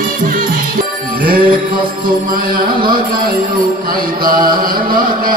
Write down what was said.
हे कस्तो माया लगायो कायदा।